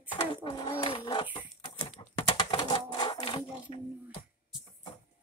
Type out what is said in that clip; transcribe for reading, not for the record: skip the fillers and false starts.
Triple H. Well, he doesn't.